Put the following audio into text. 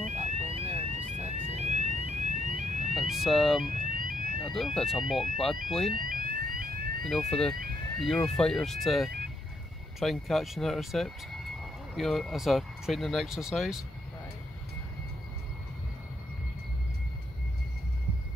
That plane there just taxiing. It's I don't know if it's a mock bad plane, you know, for the Eurofighters to try and catch and intercept, you know, as a training exercise. Right.